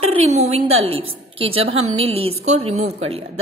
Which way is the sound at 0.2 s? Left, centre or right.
Right.